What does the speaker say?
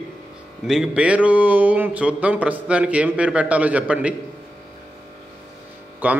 దీనికి పేరు చూద్దాం, ప్రస్తుతానికి ఏం పేరు పెట్టాలో చెప్పండి.